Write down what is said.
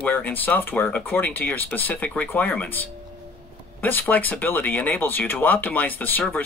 And software according to your specific requirements. This flexibility enables you to optimize the server's